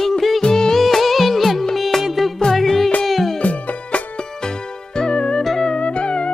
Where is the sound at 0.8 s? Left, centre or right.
Centre.